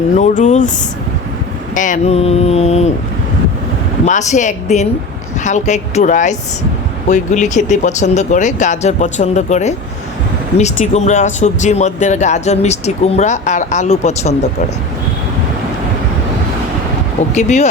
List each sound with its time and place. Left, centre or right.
0.2 s speech: left
1.7 s speech: left
4.0 s speech: left
17.3 s speech: left